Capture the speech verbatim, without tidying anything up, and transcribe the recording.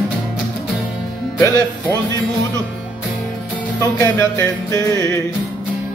Telefone mudo, não quer me atender.